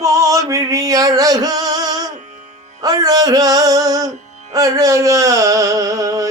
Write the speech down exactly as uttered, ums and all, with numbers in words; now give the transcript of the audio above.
போல் விழி அழகா அழகா அழகா.